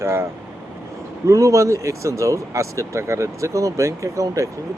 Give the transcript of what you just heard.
Lulu money exchange house আজকের টাকা rate যে কোনো ব্যাংক অ্যাকাউন্টে 1 রিঙ্গিত।